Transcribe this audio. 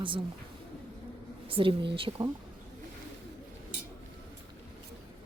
Разом з ремінчиком.